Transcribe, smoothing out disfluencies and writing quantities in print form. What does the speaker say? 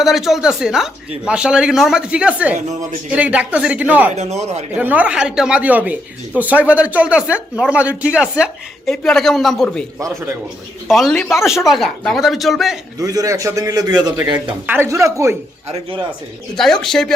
ফেদারে চলতেছে না? জি ভাই। মার্শাল্লাহ, এটা কি নর্মাদি ঠিক আছে? হ্যাঁ, নর মাদি ঠিক আছে। এটা কি ডাকতেছে? এটা কি নর? এটা নর, হাড়িটা এটা নর, হাড়িটা মাদি হবে। তো 6 ফেদারে চলতেছে, নর্মাদি ঠিক আছে। এই পেয়ারটা কেমন দাম পড়বে? 1200 টাকা পড়বে। অনলি 1200 টাকা। দামাদামি চলবে? দুই জোড়া একসাথে নিলে 2000 টাকা একদম। আরেক জোড়া কই? আরেক জোড়া আছে। তো যাই হোক, সেই।